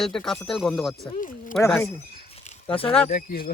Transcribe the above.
কাঁচা তেল গন্ধ পাচ্ছে। তাছাড়া।